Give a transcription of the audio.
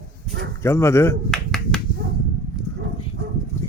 Gelmedi.